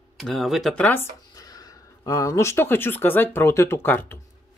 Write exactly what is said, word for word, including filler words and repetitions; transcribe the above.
В этот раз. Ну, что хочу сказать про вот эту карту.